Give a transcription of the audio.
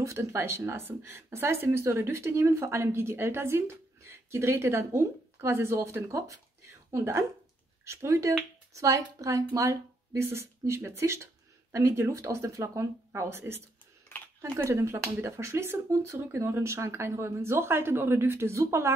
Luft entweichen lassen. Das heißt, ihr müsst eure Düfte nehmen, vor allem die, die älter sind. Die dreht ihr dann um, quasi so auf den Kopf. Und dann sprüht ihr 2, 3 Mal, bis es nicht mehr zischt, damit die Luft aus dem Flakon raus ist. Dann könnt ihr den Flakon wieder verschließen und zurück in euren Schrank einräumen. So halten eure Düfte super lang.